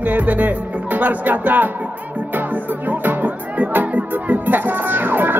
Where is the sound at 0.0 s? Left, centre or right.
Right.